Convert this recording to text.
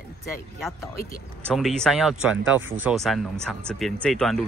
这里比较陡一点。从梨山要转到福寿山农场这边这段路。